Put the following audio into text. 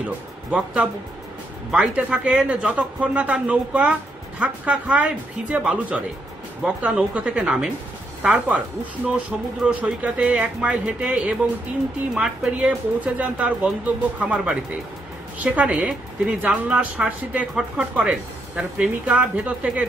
বক্তা বাইতে থাকেন যতক্ষণ না তার নৌকা ধাক্কা খায় ভিজে বালুচরে। বক্তা নৌকা থেকে নামেন। তারপর উষ্ণ সমুদ্র সৈকতে 1 মাইল হেঁটে এবং 3টি মাঠ পেরিয়ে পৌঁছে যান তার গন্তব্য খামার বাড়িতে। সেখানে তিনি জানলার শার্সিতে খটখট করেন। তার প্রেমিকা ভেতর থেকে।